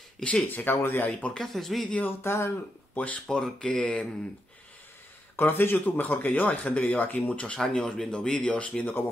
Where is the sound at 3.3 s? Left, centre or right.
Centre.